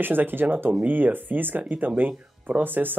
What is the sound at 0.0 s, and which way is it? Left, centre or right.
Speech, right.